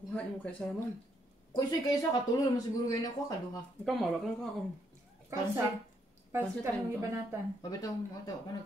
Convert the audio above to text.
Kuha nimo kay Salman. Ko isay kay isa katulo naman siguro gay na ko kaduha. Ikaw mawala kang kaon. Kausa. Pansit akong gibanatan. Mabitaw mo to ako.